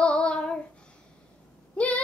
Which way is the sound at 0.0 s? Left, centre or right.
Left.